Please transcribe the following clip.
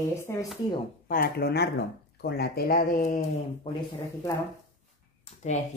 Este vestido, para clonarlo con la tela de poliéster reciclado, te voy a decir.